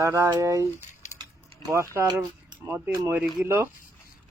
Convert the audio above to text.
এই বর্ষার মধ্যে মরে গেল।